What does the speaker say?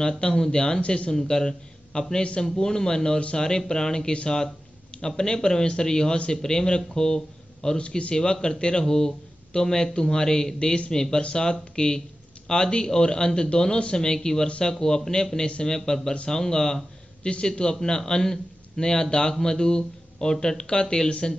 सुनाता हूँ, ध्यान से सुनकर अपने संपूर्ण मन और सारे प्राण के साथ अपने परमेश्वर यहोवा से प्रेम रखो और उसकी सेवा करते रहो, तो मैं तुम्हारे देश में बरसात के आदि और अंत दोनों समय की वर्षा को अपने अपने समय पर बरसाऊंगा, जिससे तू अपना अन्न, नया दाख मधु और टटका तेल।